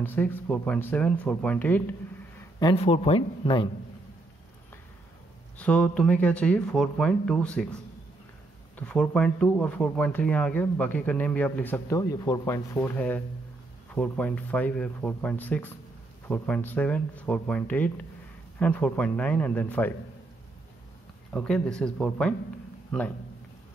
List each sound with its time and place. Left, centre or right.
0.0 s speech: centre
2.6 s speech: left
5.6 s speech: centre
21.3 s a man's voice: centre